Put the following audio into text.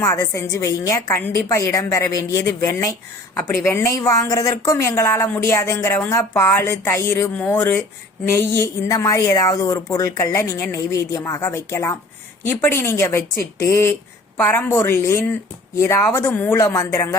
அதை செஞ்சு வைங்க. கண்டிப்பாக இடம் பெற வேண்டியது வெண்ணெய். அப்படி வெண்ணெய் வாங்குறதற்கும் எங்களால் முடியாதுங்கிறவங்க பால், தயிர், மோர், நெய் இந்த மாதிரி ஏதாவது ஒரு பொருட்களில் நீங்கள் நெய்வேத்தியமாக வைக்கலாம். இப்படி நீங்கள் வச்சுட்டு பரம்பொருளின் ஏதாவது மூல மந்திரங்கள்.